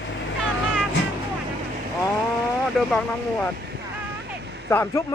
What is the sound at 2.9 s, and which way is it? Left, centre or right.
Speech, centre.